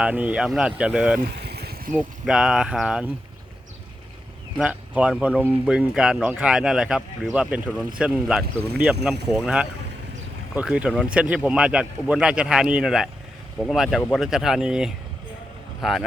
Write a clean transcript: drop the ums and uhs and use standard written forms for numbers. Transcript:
นีอำนาจเจริญ มุกดาหาร นครพนมบึงกาฬหนองคายนั่นแหละครับ หรือว่าเป็นถนนเส้นหลักถนนเลียบน้ำโขงนะฮะ ก็คือถนนเส้นที่ผมมาจากอุบลราชธานีนั่นแหละ ผมก็มาจากอุบลราชธานี ผ่าน